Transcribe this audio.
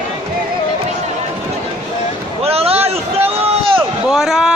Bora lá, Wilson! Bora!